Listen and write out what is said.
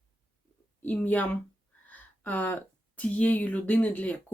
ім'ям тієї людини, для якої.